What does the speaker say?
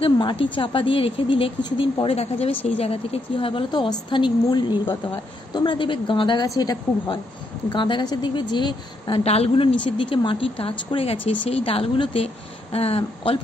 মাটি চাপা দিয়ে রেখে দিলে কিছুদিন পরে দেখা যাবে সেই জায়গা থেকে কি হয় বলো তো, অস্থানিক মূল নির্গত হয়। তোমরা দেখবে গাঁদা গাছে এটা খুব হয়। গাঁদা গাছের দেখবে যে ডালগুলো নিচের দিকে মাটি টাচ করে গেছে, সেই ডালগুলোতে অল্প।